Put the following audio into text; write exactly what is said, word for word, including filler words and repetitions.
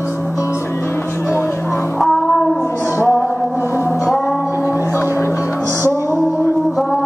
I was the same.